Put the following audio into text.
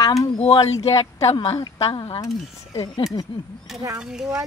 রামগোয়াল গিয়ে একটা মাথা আনছে। রামগোয়াল।